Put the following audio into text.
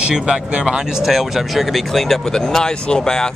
Shoe back there behind his tail, which I'm sure can be cleaned up with a nice little bath.